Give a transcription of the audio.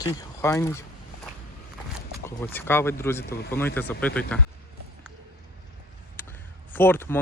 Охайний. Кого цікавить, друзі, телефонуйте, запитуйте. Ford.